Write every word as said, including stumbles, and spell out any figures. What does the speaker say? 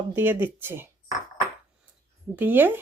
দিয়ে দিচ্ছি, দিয়ে।